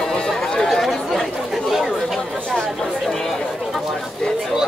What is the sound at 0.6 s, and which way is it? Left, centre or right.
Chatter, centre.